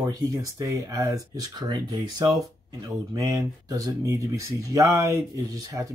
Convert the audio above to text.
Or he can stay as his current day self, an old man. Doesn't need to be CGI'd. It just had to